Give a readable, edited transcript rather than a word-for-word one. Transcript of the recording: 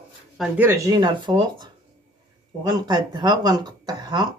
غندير عجينه الفوق وغنقادها وغنقطعها.